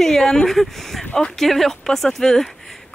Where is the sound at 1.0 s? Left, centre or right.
Centre.